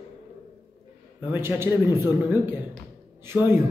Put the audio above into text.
Mehmet Çerçi'yle benim sorunum yok ya. Şu an yok.